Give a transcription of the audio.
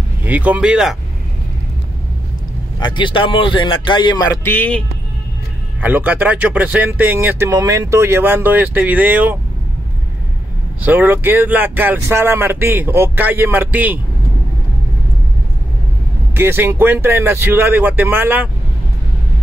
Y con vida. Aquí estamos en la calle Martí, a lo catracho presente en este momento, llevando este video sobre lo que es la calzada Martí o calle Martí, que se encuentra en la ciudad de Guatemala.